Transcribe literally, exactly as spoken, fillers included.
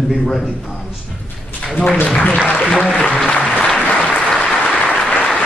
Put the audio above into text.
Be recognized. I know that.